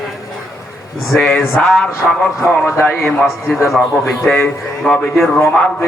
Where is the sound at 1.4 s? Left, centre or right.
Left.